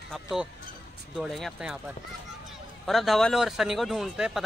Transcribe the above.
अब तो दौड़ेंगे अब तो यहाँ पर। और अब धवल और सनी को ढूंढते, पता।